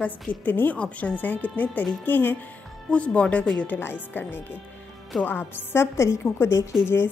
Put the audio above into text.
पास कितने ऑप्शंस हैं, कितने तरीके हैं उस बॉर्डर को यूटिलाइज़ करने के। तो आप सब तरीकों को देख लीजिए।